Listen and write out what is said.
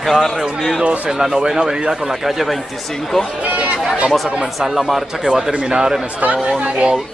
Acá reunidos en la novena avenida con la calle 25. Vamos a comenzar la marcha que va a terminar en Stonewall.